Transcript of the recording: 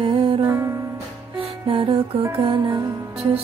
나를 꼭 안아주세요.